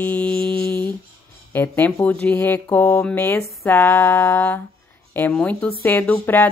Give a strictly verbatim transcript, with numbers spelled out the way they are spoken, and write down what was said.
É tempo de recomeçar. É muito cedo pra